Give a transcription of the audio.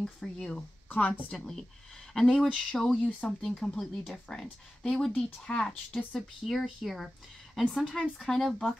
For you constantly. And they would show you something completely different. They would detach, disappear here, and sometimes kind of buck